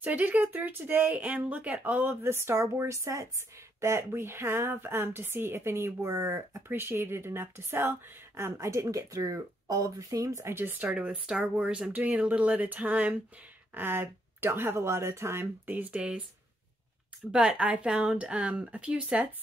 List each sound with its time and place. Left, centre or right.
0.0 s speech: right
10.9 s speech: centre; by 15.7 s right
15.7 s speech: right
17.3 s speech: centre